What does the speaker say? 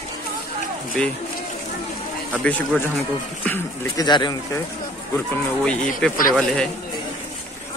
अभी अभिषेक गुरु हमको लेके जा रहे हैं उनके गुरुकुल में, वो यहीं पे पड़े वाले हैं।